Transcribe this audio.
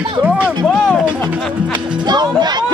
Throwing balls.